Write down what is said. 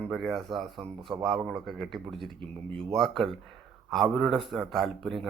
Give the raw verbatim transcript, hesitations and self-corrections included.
സ- സ്വഭാവങ്ങളൊക്കെ കെട്ടിപ്പിടിച്ചിരിക്കുമ്പം യുവാക്കൾ അവരുടെ താല്പര്യങ്ങൾ.